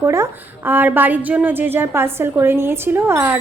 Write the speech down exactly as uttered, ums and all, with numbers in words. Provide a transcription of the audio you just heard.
আর বাড়ির জন্য যে যার পার্সেল করে নিয়েছিল। আর।